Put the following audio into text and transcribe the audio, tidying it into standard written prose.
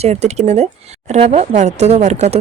ചേർത്തിരിക്കുന്നത്. റവ വറുത്തതോ വറുക്കാത്തതോ.